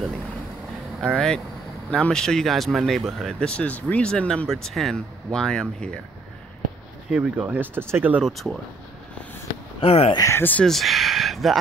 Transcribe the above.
Italy. All right, now I'm gonna show you guys my neighborhood. This is reason number 10 why I'm here. Here we go. Here's to take a little tour. All right, this is the